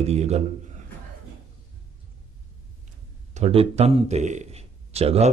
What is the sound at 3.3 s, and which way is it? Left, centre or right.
A man's voice, right.